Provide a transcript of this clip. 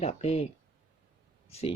ดับเลข 4